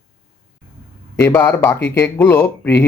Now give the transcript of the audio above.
এবার বাকি কেকগুলো প্রিহিট।